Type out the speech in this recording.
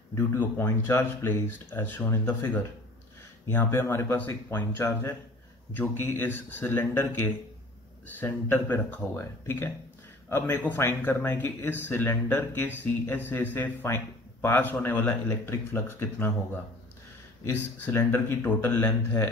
Due to a point charge placed as shown in the figure. यहाँ पे हमारे पास एक पॉइंट चार्ज है जो कि इस सिलेंडर के सेंटर पे रखा हुआ है, ठीक है। अब मेरे को फाइंड करना है कि इस सिलेंडर के CSA से पास होने वाला इलेक्ट्रिक फ्लक्स कितना होगा। इस सिलेंडर की टोटल लेंथ है।